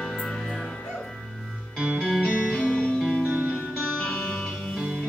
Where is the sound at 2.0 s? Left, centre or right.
Centre.